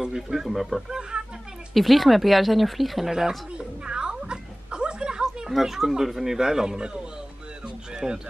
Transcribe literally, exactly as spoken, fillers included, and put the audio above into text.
Ook die vliegenmepper. Die vliegenmeppen, ja, er zijn hier vliegen inderdaad. Nou, ze komt door de van die weilanden met stront.